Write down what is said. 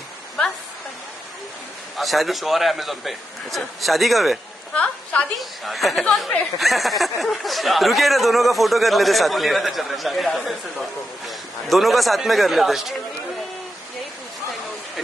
बस बढ़िया। शादी शो है अमेज़न पे। अच्छा, शादी कब है? हाँ, शादी अमेज़न पे। रुकिए ना, दोनों का फोटो कर लेते साथ में। दोनों का साथ में कर लेते। यही पूछते हैं लोग।